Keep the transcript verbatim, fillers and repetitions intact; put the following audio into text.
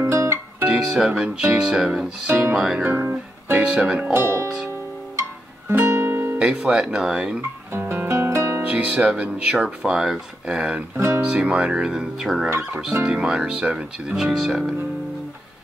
D seven, G seven, C minor, A seven alt, A flat nine, G seven, sharp five, and C minor, and then the turnaround, of course, is D minor seven to the G seven.